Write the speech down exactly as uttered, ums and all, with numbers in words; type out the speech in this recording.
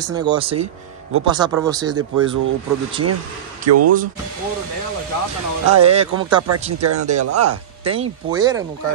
Esse negócio aí. Vou passar pra vocês depois o, o produtinho que eu uso. O couro dela já tá na hora. Ah, é? Como que tá a parte interna dela? Ah, tem poeira no